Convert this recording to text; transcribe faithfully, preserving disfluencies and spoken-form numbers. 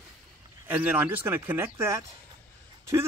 And then I'm just gonna connect that to the